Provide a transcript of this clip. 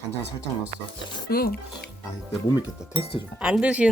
간장 살짝 넣었어. 응. 아, 내가 못 믿겠다. 테스트 좀. 안 드시는.